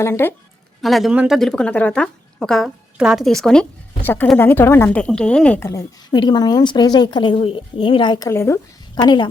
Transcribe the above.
అంటే అలా దుమ్మంతా దులుపుకున్న తర్వాత ఒక క్లాత్ తీసుకొని చక్కగా దాన్ని తొడవండి, అంతే. ఇంకేం చేయక్కర్లేదు. వీటికి మనం ఏం స్ప్రే చేయక్కర్లేదు, ఏమి రాయక్కర్లేదు. కానీ ఇలా.